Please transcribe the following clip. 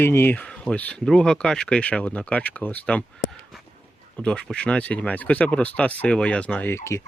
Лінії ось друга качка і ще одна качка, ось там дощ починається німецька. Це проста сива, я знаю, які.